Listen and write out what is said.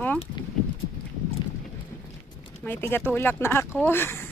Oh. May tigatulak na ako.